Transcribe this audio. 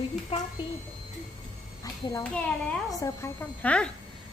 29 ปีไปเดี๋ยวเรา แก่แล้ว เซอร์ไพรส์กัน ฮะ